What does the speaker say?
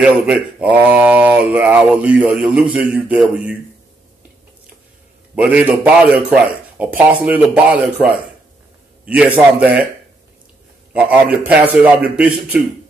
Elevate. Oh, our leader, you losing you devil, you. But in the body of Christ, apostle in the body of Christ. Yes, I'm that. I'm your pastor and I'm your bishop too.